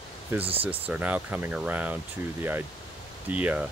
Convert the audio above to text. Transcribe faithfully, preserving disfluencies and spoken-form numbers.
Physicists are now coming around to the idea.